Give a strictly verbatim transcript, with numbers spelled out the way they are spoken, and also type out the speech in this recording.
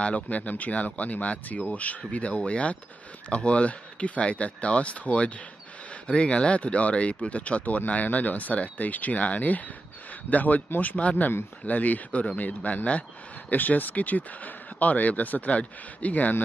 Miért nem csinálok animációs videóját, ahol kifejtette azt, hogy régen lehet, hogy arra épült a csatornája, nagyon szerette is csinálni, de hogy most már nem leli örömét benne, és ez kicsit arra ébresztett rá, hogy igen.